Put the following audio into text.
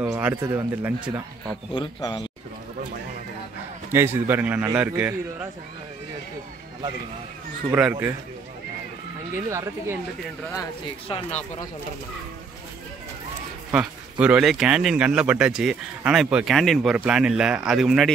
அடுத்தது வந்து லஞ்சு தான் பார்ப்போம். கைஸ் இது பாருங்களேன், நல்லா இருக்கு, சூப்பராக இருக்குது. அங்கேருந்து வர்றதுக்கே 82 ரூபா தான் ஆச்சு. எக்ஸ்ட்ரா 40 ரூபா சொல்கிறேன். ஒரு வழியாக கேண்டீன் கண்ணில் பட்டாச்சு. ஆனால் இப்போ கேண்டீன் போகிற பிளான் இல்லை. அதுக்கு முன்னாடி.